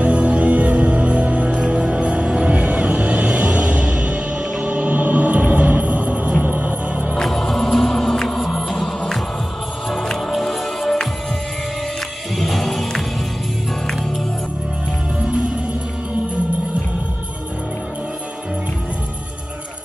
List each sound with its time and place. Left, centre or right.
0.0 s music: right
1.6 s music: centre; by 7.2 s right
7.2 s music: centre
12.4 s music: centre
15.1 s music: right